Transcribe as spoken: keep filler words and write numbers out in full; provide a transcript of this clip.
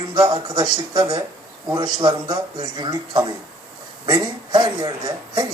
Arkadaşlıkta ve uğraşlarımda özgürlük tanıyın. Beni her yerde, her